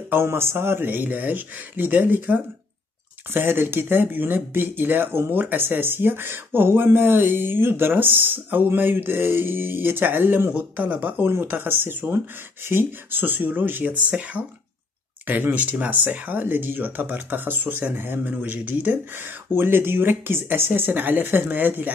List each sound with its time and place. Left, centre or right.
0.1 s speech: right
19.5 s speech: right